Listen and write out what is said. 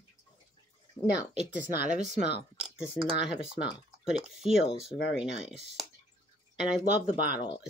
No, it does not have a smell. It does not have a smell, but it feels very nice. And I love the bottle.